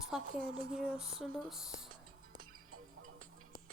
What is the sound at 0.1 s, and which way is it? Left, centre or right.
Speech, centre.